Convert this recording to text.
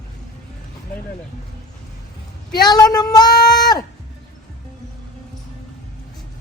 લઈ લે લે. પહેલો નંબર.